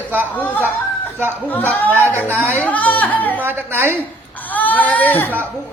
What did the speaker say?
สะภุสะสะภุสะมาจากไหน มาจากไหน มาเวสะภุ